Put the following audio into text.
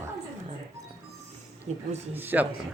Dipuji. Siap.